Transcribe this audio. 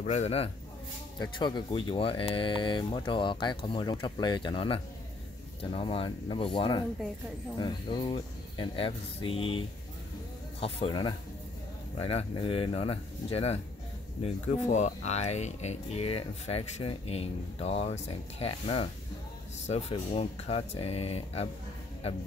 Brother nè, cho cái cú dùa mất cho cái không mua trong chấp play cho nó nè, cho nó mà number one nè, lúc NFC offer nó nè, right nè, nó nè, chơi nè, nè good for eye and ear infection in dogs and cats nè, surface wound cuts and.